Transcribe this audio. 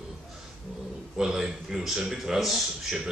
ყველა იმ პლუსებით, რაც.